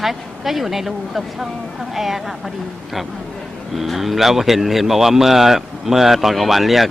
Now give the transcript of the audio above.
ก็อยู่ในรูตรงช่องแอร์ค่ะ พอดี ครับ แล้วเห็นบอกว่าเมื่อตอนกลางวันเรียก